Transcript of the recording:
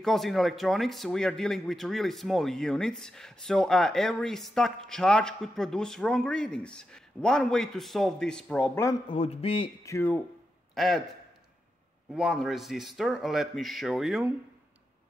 Because in electronics we are dealing with really small units, so every stuck charge could produce wrong readings. One way to solve this problem would be to add one resistor. Let me show you.